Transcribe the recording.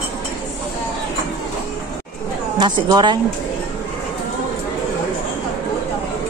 Nasi goreng.